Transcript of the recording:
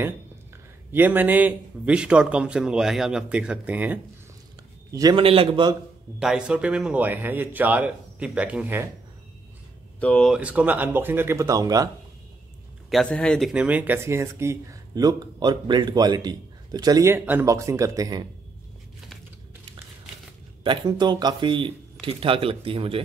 ये मैंने wish.com से मंगवाया है, आप देख सकते हैं। ये मैंने लगभग 250 रुपये में मंगवाए हैं। ये 4 की पैकिंग है। तो इसको मैं अनबॉक्सिंग करके बताऊंगा कैसे है ये दिखने में, कैसी है इसकी लुक और बिल्ड क्वालिटी। तो चलिए अनबॉक्सिंग करते हैं। पैकिंग तो काफ़ी ठीक ठाक लगती है मुझे।